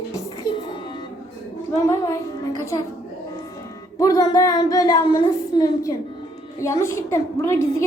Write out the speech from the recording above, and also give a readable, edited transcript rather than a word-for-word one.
Pislik. Ben bay bay. Ben kaçar. Buradan da yani böyle almanız mümkün. Yanlış gittim. Burada gizli.